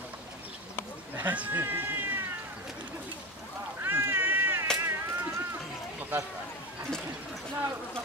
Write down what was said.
No, it was.